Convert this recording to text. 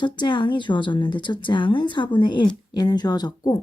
첫째 항이 주어졌는데 첫째 항은 4분의 1 얘는 주어졌고.